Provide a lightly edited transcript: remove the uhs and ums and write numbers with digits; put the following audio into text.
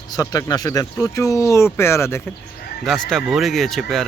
ছত্রাকনাশক দেন। প্রচুর পেয়ারা দেখেন, গাছটা ভরে গিয়েছে পেয়ারা।